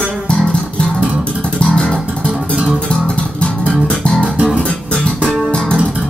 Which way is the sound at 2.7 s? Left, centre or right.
Left.